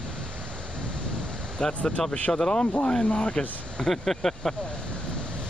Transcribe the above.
That's the type of shot that I'm playing, Marcus.